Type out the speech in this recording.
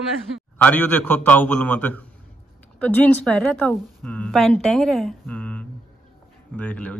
अरे यो देखो ताऊ बोल मत। तो जींस पहन रहा ताऊ, पैंट टैंग रहा है। देख लो।